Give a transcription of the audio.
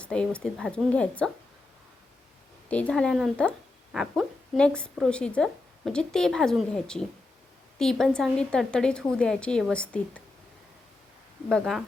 व्यवस्थित भाजून घ्यायचं. ते झाल्यानंतर आपण नेक्स्ट प्रोसिजर म्हणजे ते भाजून घ्यायची. ती पण चांगली तडतडीत होऊ द्यायची व्यवस्थित. बघा.